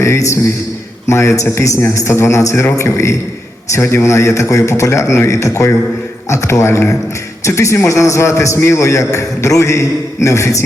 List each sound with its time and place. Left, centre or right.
0.0 s a man's voice: left